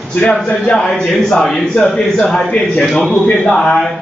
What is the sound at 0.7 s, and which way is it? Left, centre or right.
A man's voice, centre.